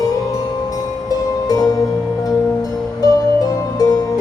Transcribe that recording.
(no speech)